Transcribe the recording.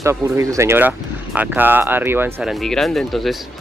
Purja y su señora acá arriba en Sarandí Grande. Entonces